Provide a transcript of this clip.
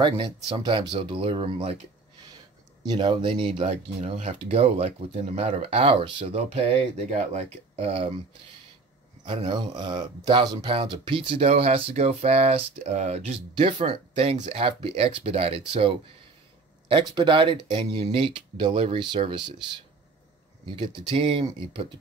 Pregnant, sometimes they'll deliver them like, they need like, have to go like within a matter of hours. So they'll pay. They got like, I don't know, 1,000 pounds of pizza dough has to go fast. Just different things that have to be expedited. So expedited and unique delivery services. You get the team, you put the